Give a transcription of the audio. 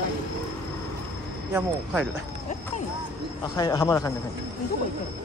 いや、もう帰る。え、帰るの？あ、はい、あ、まだ帰んない。どこ行くの？